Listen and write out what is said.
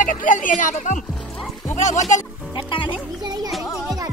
कितनी जल्दी है जाते तुम ऊपर बहुत जल्दी। चट्टा नहीं। नीचे नहीं।